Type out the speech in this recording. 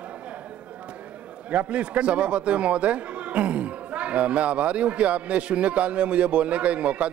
Yeah, please continue. सभापति महोदय, मैं आभारी हूं कि आपने शून्यकाल में मुझे बोलने का एक मौका।